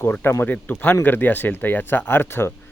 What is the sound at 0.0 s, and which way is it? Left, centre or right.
Speech, left.